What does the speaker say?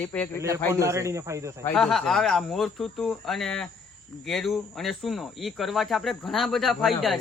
એ પણ એક રીતના ફાયદો છે. નારળીને ફાયદો થાય. હા, હવે આ મોરથુથુ અને ગેરું અને સુનો એ કરવાથી આપણે ઘણા બધા ફાયદા.